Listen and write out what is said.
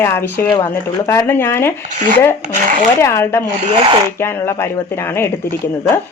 ആവശ്യമേ വന്നിട്ടുള്ളൂ. കാരണം ഞാൻ ഇത് ഒരാളുടെ മുടിയിൽ തേക്കാനുള്ള പരുവത്തിനാണ് എടുത്തിരിക്കുന്നത്.